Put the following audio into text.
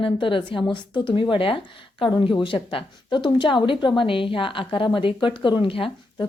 नंतरच ह्या मस्त तुम्ही वड्या काढून घेऊ शकता. तर तुमच्या आवडीप्रमाणे ह्या आकारामध्ये कट करून घ्या. तर.